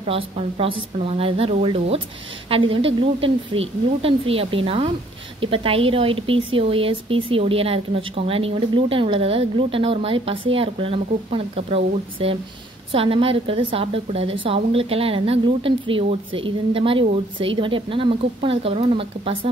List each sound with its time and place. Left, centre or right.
0.0 s a woman's voice: right